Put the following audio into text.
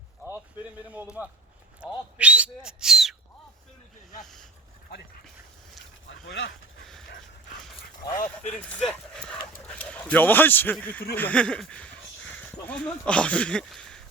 Aferin benim oğluma. Aferin Efe'ye. Aferin Efe'ye gel. Hadi. Hadi Poyraz. Aferin size. Yavaş. Götürüyorlar. Tamam lan. Abi.